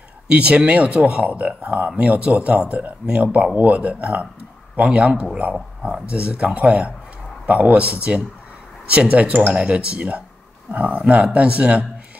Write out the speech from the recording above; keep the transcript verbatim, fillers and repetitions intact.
以前没有做好的啊，没有做到的，没有把握的啊，亡羊补牢啊，就是赶快啊，把握时间，现在做还来得及了啊。那但是呢，